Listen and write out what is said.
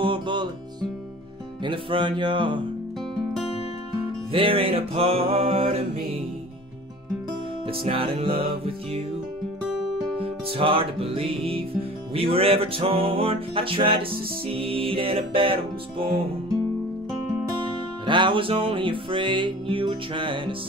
Bullets in the front yard. There ain't a part of me that's not in love with you. It's hard to believe we were ever torn. I tried to secede and a battle was born. But I was only afraid you were trying to